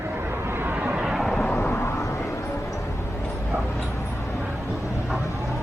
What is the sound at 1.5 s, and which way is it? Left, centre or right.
Vehicle, left.